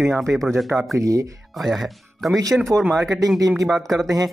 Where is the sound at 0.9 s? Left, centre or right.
Right.